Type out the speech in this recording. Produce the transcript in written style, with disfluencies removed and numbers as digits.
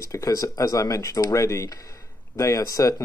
Because, as I mentioned already, they are certainly